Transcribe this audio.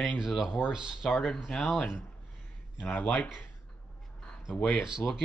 Beginnings of the horse started now, and I like the way it's looking.